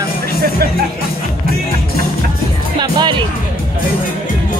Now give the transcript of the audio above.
My buddy.